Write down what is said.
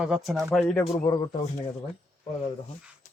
যাচ্ছে না ভাই, এটা গুলো বড় করতে উঠে না গেছে ভাই, করা যাবে তখন।